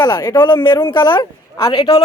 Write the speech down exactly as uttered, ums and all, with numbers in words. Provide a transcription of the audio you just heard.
Colour, এটা হলো maroon colour, আর এটা হলো।